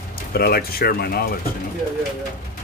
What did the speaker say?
But I like to share my knowledge, you know. Yeah.